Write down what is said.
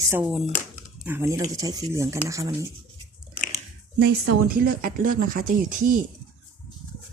โซน วันนี้เราจะใช้สีเหลืองกันนะคะวันนี้ ในโซนที่เลือกแอดเลือกนะคะ จะอยู่ที่